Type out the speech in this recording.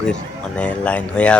মানে লাইন হয়ে।